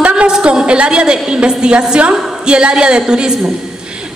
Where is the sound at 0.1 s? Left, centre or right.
Right.